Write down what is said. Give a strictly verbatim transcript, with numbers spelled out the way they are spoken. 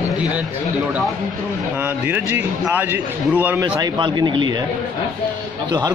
धीरज लोढ़ा। हाँ धीरज जी, आज गुरुवार में साई पालकी निकली है, तो हर।